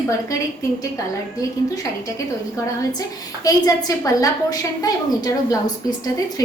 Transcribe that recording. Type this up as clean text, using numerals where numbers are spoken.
বার্কারিক তিনটে কালার দিয়ে কিন্তু শাড়িটাকে তৈরি করা হয়েছে। এই যাচ্ছে পাল্লা পোর্শনটা এবং এটারও ব্লাউজ পিসটাতে।